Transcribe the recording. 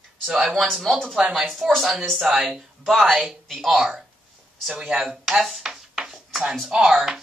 So I want to multiply my force on this side by the R. So we have F times R.